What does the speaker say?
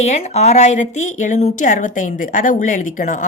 எண் 6765, அதை உள்ள எழுதிக்கணும்.